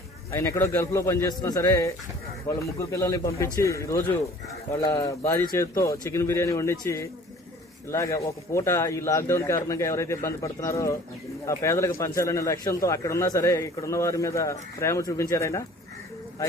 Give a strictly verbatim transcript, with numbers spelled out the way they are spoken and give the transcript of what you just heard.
ఆయన ఎక్కడో గల్ఫ్ లో పనిచేస్తున్నా సరే వాళ్ళ ముగ్గురు పిల్లల్ని పంపించి ఈరోజు వాళ్ళ భార్య చేతితో చికెన్ బిర్యానీ వండించి ఇలాగ ఒక పూట ఈ లాక్డౌన్ కారణంగా ఎవరైతే ఇబ్బంది పడుతున్నారో ఆ పేదలకు పంచాలనే లక్ష్యంతో అక్కడున్నా సరే ఇక్కడున్న వారి మీద ప్రేమ చూపించారు ఆయన.